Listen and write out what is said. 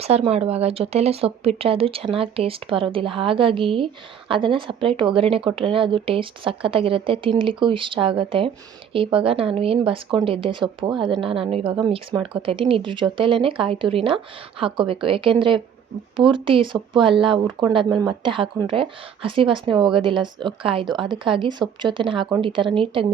ಸಾರು ಮಾಡುವಾಗ ಜೊತೆಯಲ್ಲೇ ಸೊಪ್ಪಿಟ್ಟರೆ ಅದು ಚೆನ್ನಾಗಿ ಟೇಸ್ಟ್ ಬರೋದಿಲ್ಲ. ಹಾಗಾಗಿ ಅದನ್ನು ಸಪ್ರೇಟ್ ಒಗ್ಗರಣೆ ಕೊಟ್ಟರೆ ಅದು ಟೇಸ್ಟ್ ಸಖತ್ತಾಗಿರುತ್ತೆ, ತಿನ್ನಲಿಕ್ಕೂ ಇಷ್ಟ ಆಗುತ್ತೆ. ಇವಾಗ ನಾನು ಏನು ಬಸ್ಕೊಂಡಿದ್ದೆ ಸೊಪ್ಪು, ಅದನ್ನು ನಾನು ಇವಾಗ ಮಿಕ್ಸ್ ಮಾಡ್ಕೊತಾ ಇದ್ದೀನಿ. ಇದ್ರ ಜೊತೆಲೇ ಕಾಯಿ ತುರಿನ ಹಾಕ್ಕೋಬೇಕು. ಏಕೆಂದರೆ ಪೂರ್ತಿ ಸೊಪ್ಪು ಎಲ್ಲ ಹುರ್ಕೊಂಡಾದ್ಮೇಲೆ ಮತ್ತೆ ಹಾಕ್ಕೊಂಡ್ರೆ ಹಸಿ ವಾಸನೆ ಹೋಗೋದಿಲ್ಲ ಕಾಯ್ದು. ಅದಕ್ಕಾಗಿ ಸೊಪ್ಪು ಜೊತೆನೇ ಹಾಕ್ಕೊಂಡು ಈ ಥರ ನೀಟಾಗಿ.